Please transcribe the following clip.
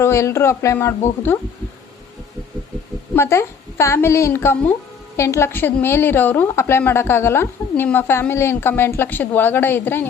ಎಲ್ಲರೂ ಅಪ್ಲೈ ಮಾಡಬಹುದು. ಮತ್ತು ಫ್ಯಾಮಿಲಿ ಇನ್ಕಮ್ಮು 8 ಲಕ್ಷದ ಮೇಲಿರೋರು ಅಪ್ಲೈ ಮಾಡೋಕ್ಕಾಗಲ್ಲ. ನಿಮ್ಮ ಫ್ಯಾಮಿಲಿ ಇನ್ಕಮ್ 8 ಲಕ್ಷದ ಒಳಗಡೆ ಇದ್ದರೆ.